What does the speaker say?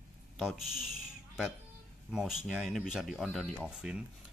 Touchpad mouse-nya ini bisa di on dan di offin.